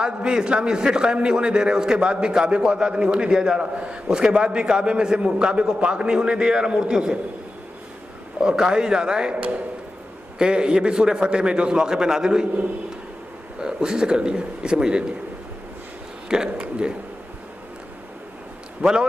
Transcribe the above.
भी इस्लामी स्टेट कायम नहीं होने दे रहे, उसके बाद भी काबे को आज़ाद नहीं होने दिया जा रहा, उसके बाद भी काबे में से काबे को पाक नहीं होने दिया जा रहा मूर्तियों से। और कहा ही जा रहा है कि ये भी सूरह फ़तेह में जो उस मौके पर नाजिल हुई उसी से कर दिया, इसे मुझे दे दिया क्या जी। वलो।